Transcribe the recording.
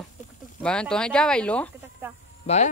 Va, entonces ya bailó. Vaya.